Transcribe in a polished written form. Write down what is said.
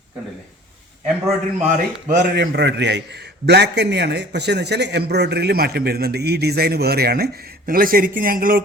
കണ്ടില്ലേ, എംബ്രോയ്ഡറി മാറി വേറൊരു എംബ്രോയ്ഡറി ആയി. ബ്ലാക്ക് തന്നെയാണ്, പക്ഷേ എന്ന് വെച്ചാൽ എംബ്രോയ്ഡറിയിൽ മാറ്റം വരുന്നുണ്ട്. ഈ ഡിസൈൻ വേറെയാണ്. നിങ്ങൾ ശരിക്കും ഞങ്ങൾ